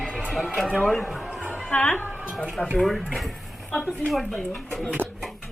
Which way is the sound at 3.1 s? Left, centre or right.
Centre.